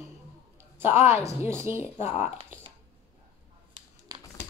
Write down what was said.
The eyes, you see the eyes.